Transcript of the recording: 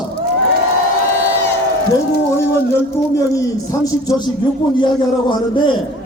대구 의원 12명이 30초씩 6분 이야기하라고 하는데.